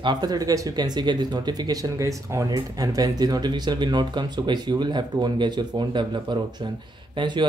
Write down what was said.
After that guys, you can see guys this notification guys on it, and when this notification will not come, so guys you will have to on guys your phone developer option. Once you